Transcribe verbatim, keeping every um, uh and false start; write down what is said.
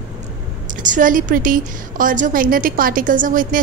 It's really pretty. और जो magnetic particles हैं वो इतने।